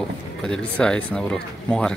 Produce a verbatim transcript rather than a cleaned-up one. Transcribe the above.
Поделиться айс набро. Мо.